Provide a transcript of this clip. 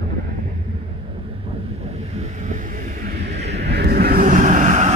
(no speech)